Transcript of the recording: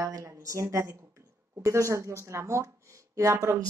De la leyenda de Cupido. Cupido es el dios del amor y va.